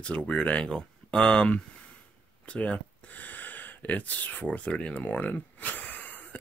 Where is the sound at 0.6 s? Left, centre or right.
Centre; by 4.7 s left.